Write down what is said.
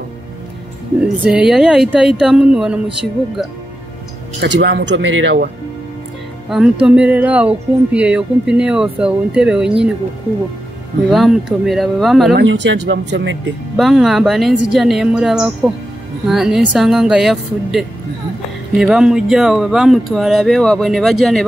Nze yali ayitayitamu wano mu kibuga. Kati bamutomerera wa? Bamutomerera awo kumpi eyo, kumpi n'ewaffe awo Ntebe wennyini ku kkubo. Bwe bamutomera, bwe bamala. Omanyi otya nti bamutomedde? Baŋŋamba ne nzija neemulabako, ne nsanga nga yafudde. Ne bamuggya awo, bwe baamutwala beewaabwe ne bajja ne.